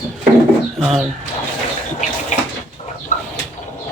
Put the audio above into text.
Yan.